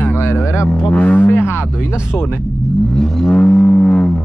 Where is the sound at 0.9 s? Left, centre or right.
Left.